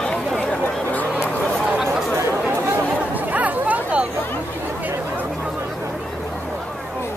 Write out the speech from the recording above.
Ah, foto.